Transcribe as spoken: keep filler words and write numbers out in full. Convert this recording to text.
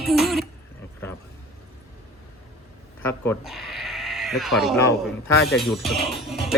นะครับ ถ้ากด record อีกรอบถ้าจะหยุด